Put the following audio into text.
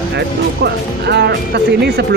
Nah, itu kok kesini sebelum.